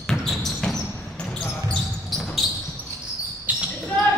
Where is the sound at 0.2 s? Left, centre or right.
Centre.